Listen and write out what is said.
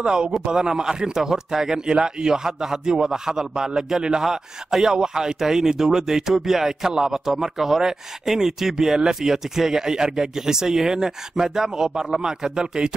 Ugu badan ama arrinta hortaagan ilaa iyo hadda, haddii wada hadal baa la geli lahaa, ayaa waxa ay tahay in dowladda Etoobiya ay ka laabato marka hore inay TPLF iyo Tigreega ay argagixisan yihiin, maadaama oo baarlamaanka dalka.